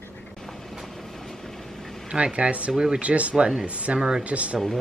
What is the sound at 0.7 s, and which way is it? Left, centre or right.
Vehicle, centre.